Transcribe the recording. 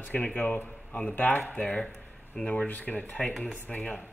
It's going to go on the back there, and then we're just going to tighten this thing up.